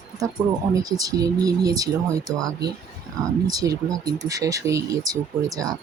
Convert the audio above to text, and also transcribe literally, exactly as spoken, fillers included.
তারপরও অনেকে ছিঁড়ে নিয়ে নিয়েছিল হয়তো আগে, নিচেরগুলো কিন্তু শেষ হয়ে গিয়েছে, উপরে যা।